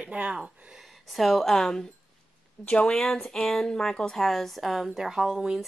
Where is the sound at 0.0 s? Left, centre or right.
Right.